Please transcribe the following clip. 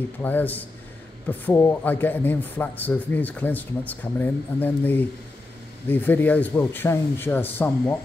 Players before I get an influx of musical instruments coming in, and then the videos will change somewhat.